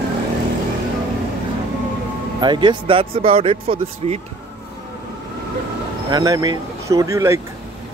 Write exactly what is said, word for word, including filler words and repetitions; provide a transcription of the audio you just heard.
I guess that's about it for the street. And I mean, showed you like.